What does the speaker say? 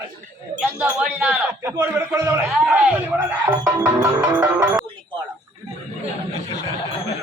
எங்க ஓடினாலும் எங்க ஓடி விடக்கூடாது அவளை. ஏய். ஓடாத. புள்ளி கோலம்.